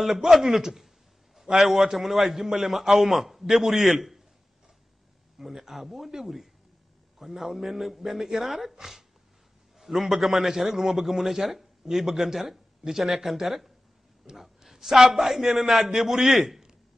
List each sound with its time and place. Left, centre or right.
0.0 s a man's voice: centre
5.4 s a man's voice: centre
9.8 s a man's voice: centre